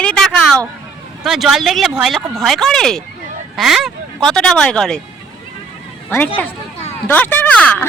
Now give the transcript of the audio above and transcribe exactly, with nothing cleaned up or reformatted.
এদিকে তাকাও, তোমার জল দেখলে ভয় লোক ভয় করে? হ্যাঁ, কতটা ভয় করে? অনেকটা। দশ টাকা।